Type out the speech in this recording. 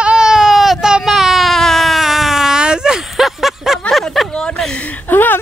Oh, Thomas.